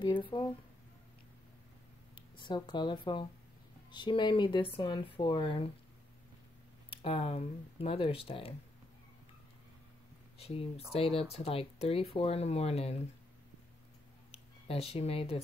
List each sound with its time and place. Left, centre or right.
0.0 s speech: centre
2.3 s speech: centre
6.9 s speech: left
10.4 s speech: left
14.3 s speech: left